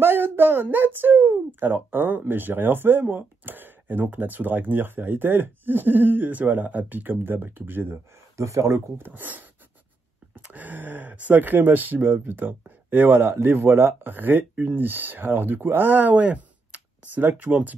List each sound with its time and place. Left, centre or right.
0.0 s speech: right
8.4 s speech: right
8.9 s speech: right